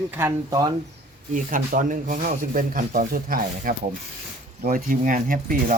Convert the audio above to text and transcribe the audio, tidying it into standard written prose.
ขั้นตอนอีกขั้นตอนหนึ่งของเราซึ่งเป็นขั้นตอนสุดท้ายนะครับผม โดยทีมงานแฮปปี้เรา